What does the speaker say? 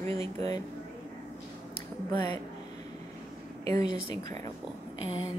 Really good, but it was just incredible. And